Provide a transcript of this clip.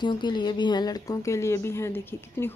के लिए भी हैं, लड़कों के लिए भी हैं। देखिए कितनी।